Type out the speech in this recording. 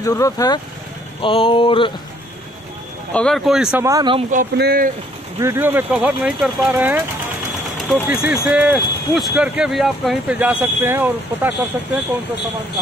ज़रूरत है। और अगर कोई सामान हम अपने वीडियो में कवर नहीं कर पा रहे हैं तो किसी से पूछ करके भी आप कहीं पे जा सकते हैं और पता कर सकते हैं कौन सा सामान कहाँ।